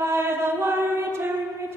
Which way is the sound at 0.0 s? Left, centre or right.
Right.